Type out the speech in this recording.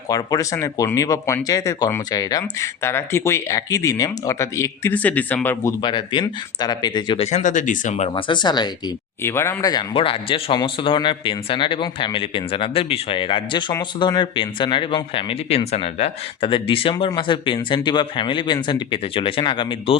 কর্পোরেশনের কর্মী বা পঞ্চায়েতের কর্মচারীরা, তারা ঠিক ওই একই দিনে অর্থাৎ 31শে ডিসেম্বর বুধবারের দিন তারা পেতে চলেছেন তাদের ডিসেম্বর মাসের স্যালারিটি। এবার আমরা জানবো রাজ্যের সমস্ত ধরনের পেনশনার এবং ফ্যামিলি পেনশনারদের বিষয়ে। রাজ্যের সমস্ত ধরনের পেনশনার এবং ফ্যামিলি পেনশনাররা তাদের ডিসেম্বর মাসের পেনশনটি বা ফ্যামিলি পেনশনটি পেতে চলেছেন আগামী।